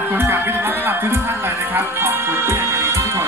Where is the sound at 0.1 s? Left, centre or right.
Right.